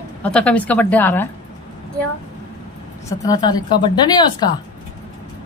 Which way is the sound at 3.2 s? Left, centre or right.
Centre.